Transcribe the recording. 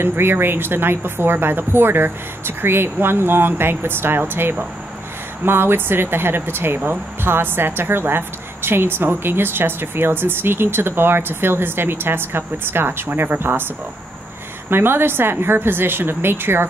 Rearranged the night before by the porter to create one long banquet-style table. Ma would sit at the head of the table. Pa sat to her left, chain-smoking his Chesterfields and sneaking to the bar to fill his demitasse cup with scotch whenever possible. My mother sat in her position of matriarchal